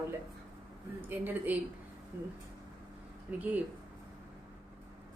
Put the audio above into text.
എന്റെ അടുത്ത് എനിക്ക്.